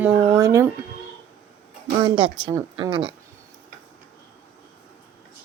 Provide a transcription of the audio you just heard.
മോനും മോന്റെ അച്ഛനും അങ്ങനെ.